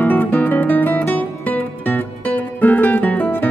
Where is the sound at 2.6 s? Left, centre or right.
Left.